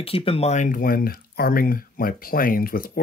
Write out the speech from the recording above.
Keep in mind when arming my planes with